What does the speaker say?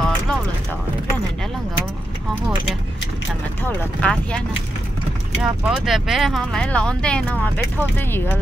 Lâu rồi đó cái này đã là ngỡ họ hồ thì là mà thâu là cá thiên nè. Giờ bảo để bé họ lấy lon đen nó mà bé thâu tới gì.